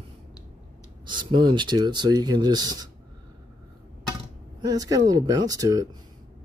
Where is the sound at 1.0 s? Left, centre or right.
Centre.